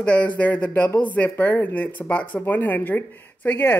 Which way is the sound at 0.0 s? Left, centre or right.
Centre.